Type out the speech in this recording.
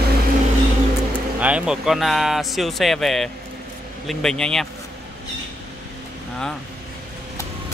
Đấy, một con siêu xe về Ninh Bình anh em. Đó.